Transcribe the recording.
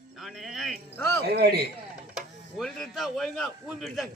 நானே கைவாடி. ஒழுங்கா ஒழுங்கா ஊம்பிட்டு தான்.